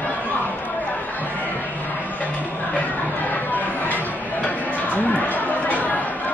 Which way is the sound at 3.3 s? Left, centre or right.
Left.